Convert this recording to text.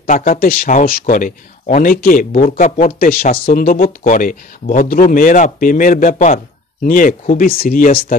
তাকাতে সাহস করে। অনেকে বোরকা পরতে স্বাচ্ছন্দ্যবোধ করে। ভদ্র মেয়েরা প্রেমের ব্যাপার নিয়ে খুবই সিরিয়াস থাকে।